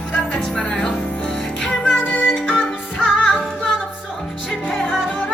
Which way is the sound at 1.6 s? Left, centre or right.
Centre.